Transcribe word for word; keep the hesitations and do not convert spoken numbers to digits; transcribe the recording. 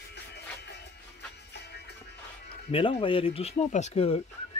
Mais là, on va y aller doucement parce que.